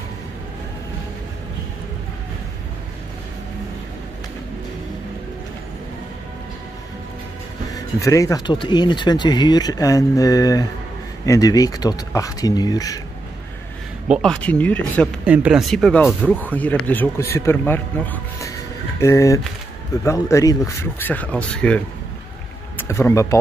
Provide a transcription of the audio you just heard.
Vrijdag tot 21 uur en in de week tot 18 uur. Maar 18 uur is in principe wel vroeg. Hier heb je dus ook een supermarkt nog. Wel redelijk vroeg zeg, als je voor een bepaald